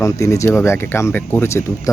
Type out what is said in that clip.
কারণ তিনি যেভাবে আগে কামব্যাক করেছে, দুর্দান্ত।